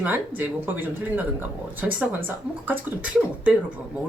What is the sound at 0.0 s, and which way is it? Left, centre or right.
Speech, right.